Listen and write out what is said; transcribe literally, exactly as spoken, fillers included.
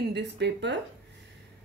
In this paper.